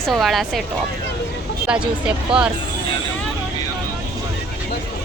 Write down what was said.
વાળા છે ટોપ. બાજુ છે પર્સ.